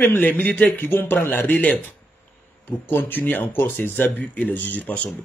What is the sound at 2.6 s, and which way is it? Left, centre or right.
A man's voice, left.